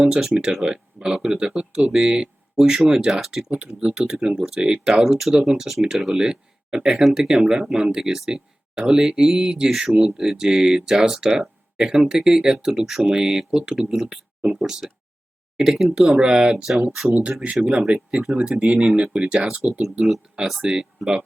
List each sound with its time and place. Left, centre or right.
0.0 s speech: centre
3.5 s speech: centre
20.3 s speech: centre